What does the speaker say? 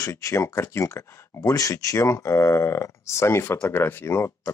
Чем картинка, больше, чем сами фотографии. Ну, вот.